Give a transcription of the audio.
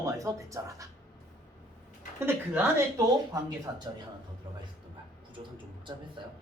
뭐뭐에서 that절하다. 근데 그 안에 또 관계사절이 하나 더 들어가 있었던 거야. 구조상 좀 복잡했어요.